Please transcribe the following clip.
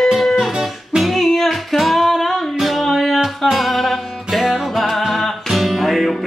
Minha cara, joia rara, pérola. Aí eu